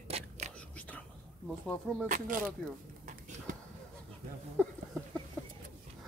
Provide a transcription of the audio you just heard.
Mos më afro me cigara ti.